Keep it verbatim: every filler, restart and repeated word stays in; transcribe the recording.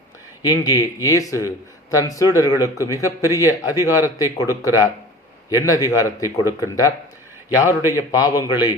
இங்கே இயேசு தன் சீடர்களுக்கு மிகப்பெரிய அதிகாரத்தை கொடுக்கிறார். என்ன அதிகாரத்தை கொடுக்கின்றார்? யாருடைய பாவங்களை?